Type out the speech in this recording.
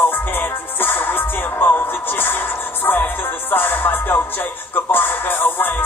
Pants and 6 with 10 bowls of chickens. Swag to the side of my Dolce Gabbana Vera Wang.